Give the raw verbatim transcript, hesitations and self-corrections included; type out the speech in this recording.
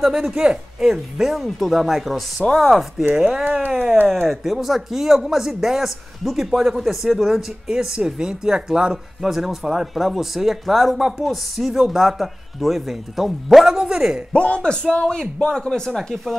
Também do que? Evento da Microsoft. É, temos aqui algumas ideias do que pode acontecer durante esse evento e, é claro, nós iremos falar para você e, é claro, uma possível data do evento. Então, bora conferir! Bom, pessoal, e bora começando aqui falando